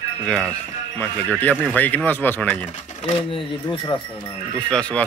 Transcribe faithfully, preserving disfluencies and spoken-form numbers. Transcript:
रियाज। माशाल्लाह, झोटी अपनी भाई किनवा सुआ सूना जी? ये जी दूसरा सूना। दूसरा सुआ।